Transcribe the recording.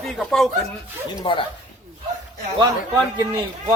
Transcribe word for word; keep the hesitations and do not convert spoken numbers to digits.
ที่กระเป๋าขึ้นยินบ่ล่ะ ก่อนก่อนกินนี่